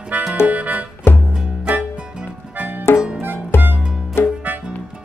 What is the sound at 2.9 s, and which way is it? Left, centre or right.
Music, left.